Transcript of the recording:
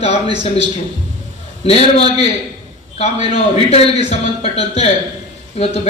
ಆರನೇ ಸೆಮಿಸ್ಟ್ರು ನೇರವಾಗಿ ರಿಟೈಲ್ಗೆ ಸಂಬಂಧಪಟ್ಟಂತೆ ಇವತ್ತು.